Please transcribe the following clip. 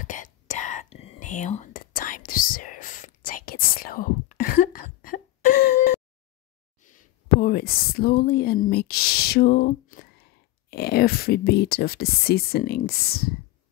Look at that. Now the time to serve. Take it slow. Pour it slowly and make sure every bit of the seasonings.